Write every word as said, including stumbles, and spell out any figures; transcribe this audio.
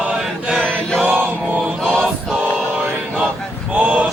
Йому достойно.